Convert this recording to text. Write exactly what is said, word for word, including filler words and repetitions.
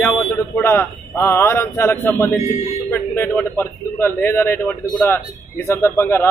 విద్యావంతుడు కూడా ఆ ఆరు అంశాలకు సంబంధించి గుర్తు పెట్టుకునేటువంటి పరిస్థితి కూడా లేదనేటువంటిది కూడా ఈ సందర్భంగా.